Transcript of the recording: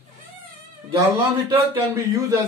Galvanometer can be used as